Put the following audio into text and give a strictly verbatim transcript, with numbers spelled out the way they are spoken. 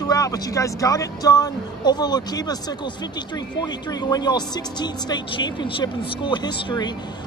Out, but you guys got it done over Lookeba Sickles, fifty-three forty-three to win y'all sixteenth state championship in school history.